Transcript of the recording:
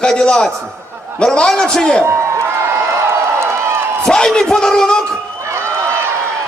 Каділаці. Нормально чи ні? Файний подарунок!